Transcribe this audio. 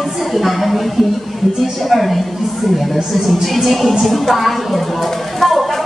次你拿 MVP 已经是2014年的事情，距今已经8年了。那我刚。